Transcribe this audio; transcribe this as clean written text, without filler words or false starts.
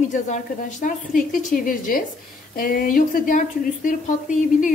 Arkadaşlar, sürekli çevireceğiz. Yoksa diğer türlü üstleri patlayabiliyor.